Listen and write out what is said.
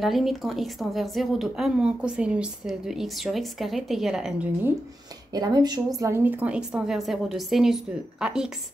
La limite quand x tend vers 0 de 1 moins cosinus de x sur x carré est égale à 1 demi. Et la même chose, la limite quand x tend vers 0 de sinus de ax.